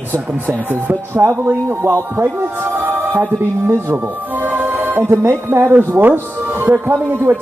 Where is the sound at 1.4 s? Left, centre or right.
Right.